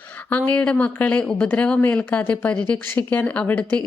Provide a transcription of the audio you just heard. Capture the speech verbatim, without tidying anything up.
അങ്ങയുടെ മക്കളെ ഉപദ്രവമേൽക്കാതെ പരിരക്ഷിക്കാൻ അവിടുത്തെ.